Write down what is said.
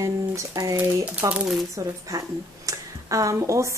And a bubbly sort of pattern. Also,